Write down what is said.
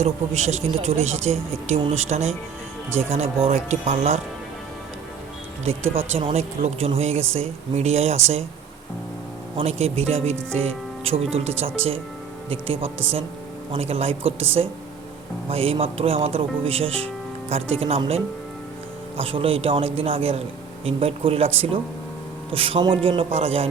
অপু বিশ্বাস কিন্তু চলে এসেছে একটি অনুষ্ঠানে, যেখানে বড় একটি পার্লার দেখতে পাচ্ছেন। অনেক লোকজন হয়ে গেছে, মিডিয়ায় আছে, অনেকে ভিড়াভিড়িতে ছবি তুলতে চাচ্ছে, দেখতে পাচ্তেছেন অনেকে লাইভ করতেছে। ভাই, এইমাত্রই আমাদের অপু বিশ্বাস গাড়ি থেকে নামলেন। আসলে এটা অনেকদিন আগের ইনভাইট করে রাখছিল, তো সময়ের জন্য পারা যায়নি।